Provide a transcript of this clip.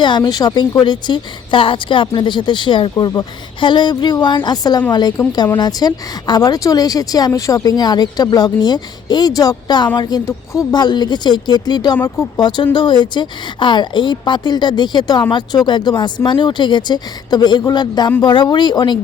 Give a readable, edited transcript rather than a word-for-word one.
আমি শপিং করেছি তা আজকে আপনাদের সাথে শেয়ার করব। হ্যালো এভরিওয়ান, আসসালামু আলাইকুম, কেমন আছেন? আবারও চলে এসেছি আমি শপিংয়ে আরেকটা ব্লগ নিয়ে। এই জগটা আমার কিন্তু খুব ভালো লেগেছে, এই কেটলিটাও আমার খুব পছন্দ হয়েছে। আর এই পাতিলটা দেখে তো আমার চোখ একদম আসমানে উঠে গেছে। তবে এগুলোর দাম বরাবরই অনেক।